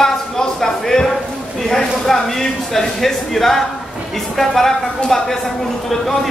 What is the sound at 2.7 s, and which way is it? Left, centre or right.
Speech, centre.